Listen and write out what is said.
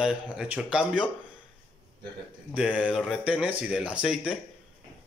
He hecho el cambio de los retenes y del aceite.